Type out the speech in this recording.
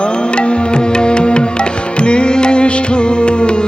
নিষ্ঠুর।